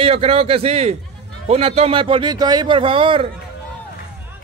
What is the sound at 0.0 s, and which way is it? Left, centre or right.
A man's voice, right.